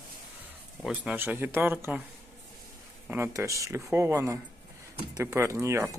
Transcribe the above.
Ось наша гітарка. Вона теж шліфована. Тепер ніякого.